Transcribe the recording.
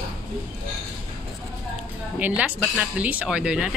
And last but not the least, order natin.